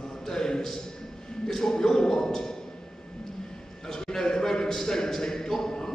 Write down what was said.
Our days. It's what we all want. As we know, the Rolling Stones ain't got none.